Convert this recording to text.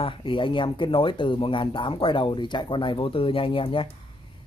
Thì anh em kết nối từ 1800 quay đầu thì chạy con này vô tư nha anh em nhé.